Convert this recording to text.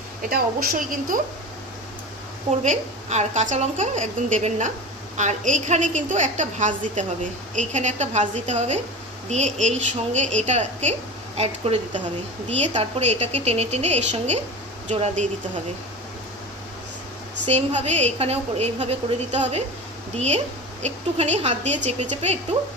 এটা অবশ্যই কিন্তু করবেন। আর কাঁচা লঙ্কা একদম দেবেন না। আর এইখানে কিন্তু একটা ভাঁজ দিতে হবে, এইখানে একটা ভাঁজ দিতে হবে, দিয়ে এই সঙ্গে এটাকে অ্যাড করে দিতে হবে, দিয়ে তারপরে এটাকে টেনে টেনে এর সঙ্গে জোড়া দিয়ে দিতে হবে। সেমভাবে এইখানেও এইভাবে করে দিতে হবে, দিয়ে একটুখানি হাত দিয়ে চেপে চেপে একটু।